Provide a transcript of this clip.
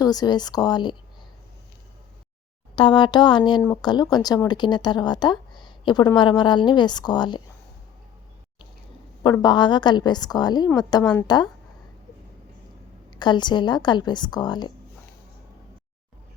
చూసి వేసుకోవాలి. Tomato onion ముక్కలు కొంచెం ఉడికిన తర్వాత ఇప్పుడు మరమరాలని వేసుకోవాలి. ఇప్పుడు బాగా కలిపేసుకోవాలి. మొత్తం అంతా కలిసేలా కలిపేసుకోవాలి.